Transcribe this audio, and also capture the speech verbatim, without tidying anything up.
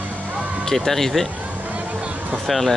Qui est arrivé pour faire la